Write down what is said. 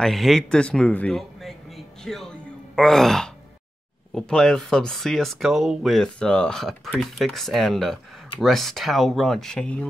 I hate this movie. Don't make me kill you. Ugh. We'll play some CSGO with a prefix and a Restaurant Chain.